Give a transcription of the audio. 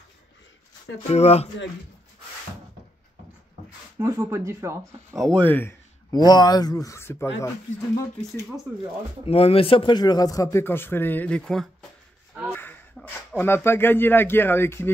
Tu vois. Moi, je vois pas de différence. Ah ouais. Ouah, c'est pas grave. Un peu plus de mop et c'est bon, ça se verra pas. Ouais, mais ça, après, je vais le rattraper quand je ferai les coins. On n'a pas gagné la guerre avec une